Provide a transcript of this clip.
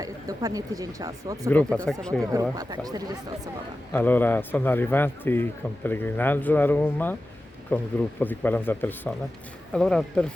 Dokładnie tydzień czasu, od soboty do Grupa, tak, soboty. Przyjechała? Grupa, tak, 40-osobowa. Allora, sono arrivati con pellegrinaggio a Roma con un gruppo di 40 persone. Allora, per